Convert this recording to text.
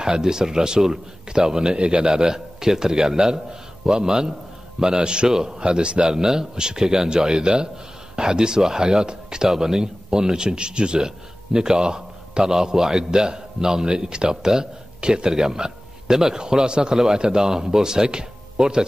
Hadisir Rasul kitobini egalari keltirganlar va man mana shu hadislarni o'sha kelgan joyida Hadis va hayot kitobining 13-juzi Nikoh, taloq va idda nomli kitobda keltirganman. Demak, xulosa qilib aytadigan bo'lsak, o'rtacha.